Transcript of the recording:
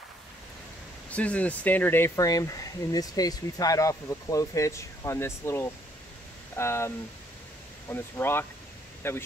So this is a standard A-frame. In this case, we tied off of a clove hitch on this little, on this rock that we